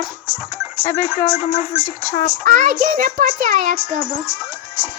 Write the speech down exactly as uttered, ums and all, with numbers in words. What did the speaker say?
Evet, gördüm, azıcık çarptı. Aa, gene pati ayakkabı.